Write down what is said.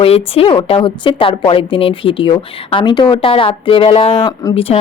হয়েছে, ওটা হচ্ছে তার পরের দিনের ভিডিও। আমি তো ওটা রাত্রেবেলা বিছানা।